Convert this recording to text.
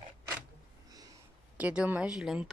Qui est dommage, il a une